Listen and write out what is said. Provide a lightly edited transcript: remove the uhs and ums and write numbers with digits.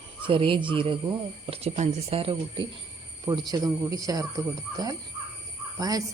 ചെറിയ ജീരകവും കുറച്ച് പഞ്ചസാര കൂട്ടി പൊടിച്ചതും കൂടി ചേർത്ത് കൊടുത്താൽ പായസം.